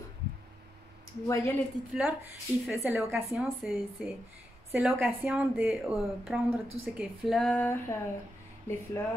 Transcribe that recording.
Vous voyez les petites fleurs, c'est l'occasion, c'est l'occasion de prendre tout ce qui est fleurs, les fleurs.